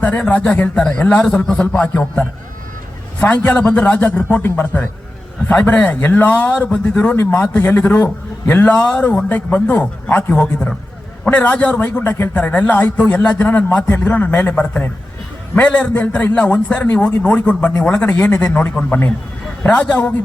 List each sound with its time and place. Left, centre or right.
0.0 s a man's voice: centre
10.4 s a man's voice: centre